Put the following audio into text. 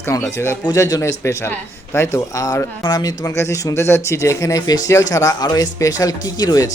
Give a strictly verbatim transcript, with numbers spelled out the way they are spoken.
Discount আছে, এটা পূজার জন্য স্পেশাল। হ্যাঁ। তাই তো? আর এখন আমি তোমার কাছে শুনতে চাচ্ছি যে এখানে ফেসিয়াল ছাড়া আরও স্পেশাল কি কি রয়েছে?